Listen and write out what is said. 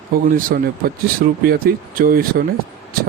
1925 રૂપિયાથી 2400.